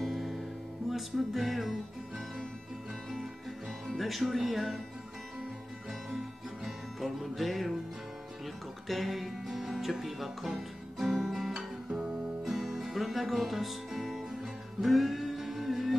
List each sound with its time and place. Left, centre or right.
0.0 s music: centre
4.0 s speech: centre
6.6 s music: centre
8.8 s music: centre
11.5 s music: centre